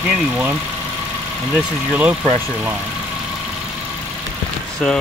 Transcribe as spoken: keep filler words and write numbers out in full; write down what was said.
Skinny one, and this is your low pressure line. So.